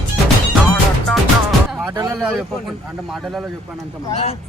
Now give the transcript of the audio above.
మాటలలో చెప్పకుండా, అంటే మాటలలో చెప్పానంత మంచి.